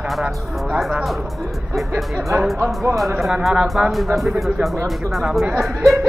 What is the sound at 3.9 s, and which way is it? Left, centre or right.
Speech, centre.